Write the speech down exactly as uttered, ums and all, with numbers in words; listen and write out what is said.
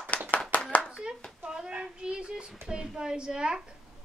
Joseph, father of Jesus, played by Zach.